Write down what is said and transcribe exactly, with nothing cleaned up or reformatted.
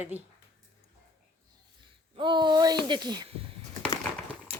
ওই দেখি।